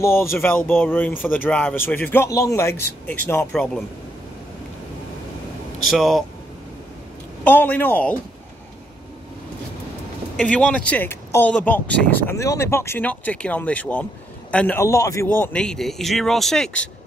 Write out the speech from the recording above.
Loads of elbow room for the driver, so if you've got long legs, it's not a problem. So, all in all, if you want to tick all the boxes, and the only box you're not ticking on this one, and a lot of you won't need it, is Euro 6.